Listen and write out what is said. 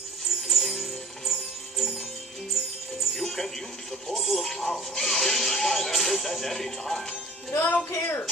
You can use the Portal of Power to change Skylanders at any time. No, I don't care.